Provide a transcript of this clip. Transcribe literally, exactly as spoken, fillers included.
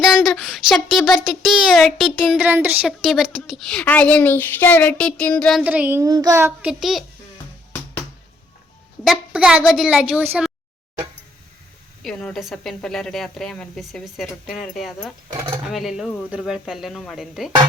ಅಂದ್ರೆ ಶಕ್ತಿ ಬರ್ತೈತಿ, ರೊಟ್ಟಿ ತಿಂದ್ರಂದ್ರ ಶಕ್ತಿ ಬರ್ತೈತಿ. ಅದೇನು ಇಷ್ಟ ರೊಟ್ಟಿ ತಿಂದ್ರಂದ್ರ ಹಿಂಗ ಆಕ್ಕೈತಿ, ದಪ್ಪಗೆ ಆಗೋದಿಲ್ಲ ಜ್ಯೂಸ. ಇವು ನೋಡ್ರಿ, ಸೊಪ್ಪಿನ ಪಲ್ಯ ರೆಡಿ ಆತ್ರಿ. ಆಮೇಲೆ ಬಿಸಿ ಬಿಸಿ ರೊಟ್ಟಿನೂ ರೆಡಿ ಆದವು. ಆಮೇಲೆ ಇಲ್ಲೂ ಉದುರುಬೇಳೆ ಪಲ್ಯನೂ ಮಾಡೀನಿ ರೀ.